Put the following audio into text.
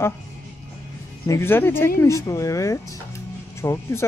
Ne güzel etekmiş bu, evet. Çok güzel.